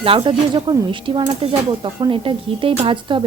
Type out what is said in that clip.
লাউটা দিয়ে যখন মিষ্টি বানাতে যাব তখন এটা ঘিতেই ভাজতে হবে।